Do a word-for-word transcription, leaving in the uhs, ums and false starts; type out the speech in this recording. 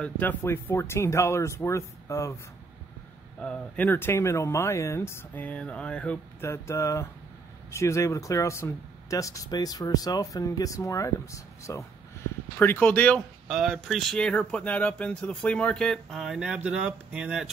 Definitely fourteen dollars worth of uh, entertainment on my end, and I hope that uh, she was able to clear out some desk space for herself and get some more items. So, pretty cool deal. I uh, appreciate her putting that up into the flea market. I nabbed it up, and that